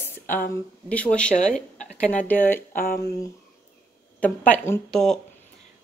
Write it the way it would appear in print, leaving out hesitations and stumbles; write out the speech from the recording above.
Dishwasher akan ada tempat untuk.